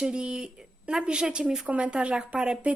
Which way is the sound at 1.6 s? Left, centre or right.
Right.